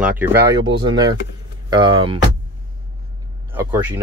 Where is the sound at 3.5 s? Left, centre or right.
Centre.